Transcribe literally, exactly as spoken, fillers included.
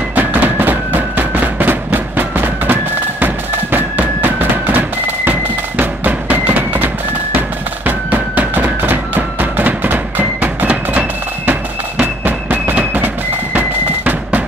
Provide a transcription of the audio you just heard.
(no speech)